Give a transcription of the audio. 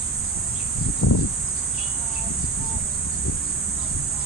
(no speech)